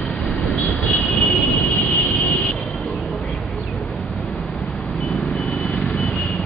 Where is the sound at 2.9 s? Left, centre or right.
Centre.